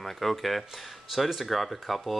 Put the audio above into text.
I'm like, okay. So I just grabbed a couple.